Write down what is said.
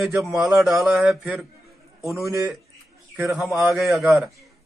जब माला डाला है, फिर उन्होंने, फिर हम आ गए घर।